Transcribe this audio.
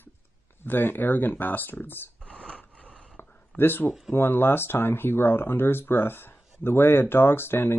The arrogant bastards. This one last time, he growled under his breath, the way a dog standing